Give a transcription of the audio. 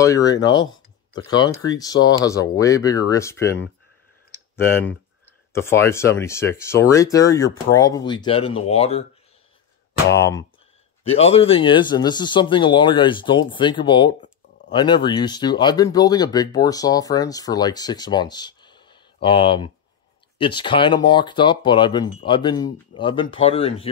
Tell you right now, the concrete saw has a way bigger wrist pin than the 576. So right there, you're probably dead in the water. The other thing is, and this is something a lot of guys don't think about, I never used to. I've been building a big bore saw, friends, for like 6 months. It's kind of mocked up, but I've been puttering here.